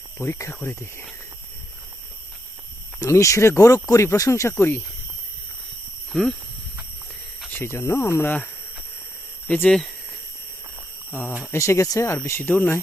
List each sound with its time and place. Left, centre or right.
0.2 s speech: left
0.5 s speech: left
3.0 s speech: left
4.5 s speech: left
6.1 s speech: centre
7.6 s speech: left
9.6 s speech: centre
11.5 s speech: left
12.2 s speech: left